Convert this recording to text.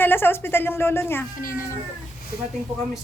Dala sa ospital yung lolo niya? Kanina lang po. Dumating po kami.